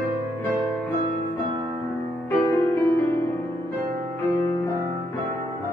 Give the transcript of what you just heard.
(no speech)